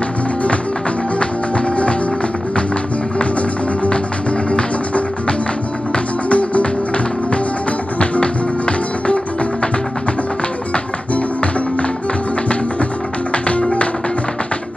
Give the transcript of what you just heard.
(no speech)